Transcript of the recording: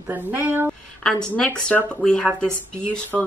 The nail. And next up we have this beautiful